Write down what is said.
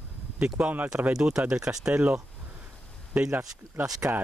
Di qua un'altra veduta del castello dei Lascari.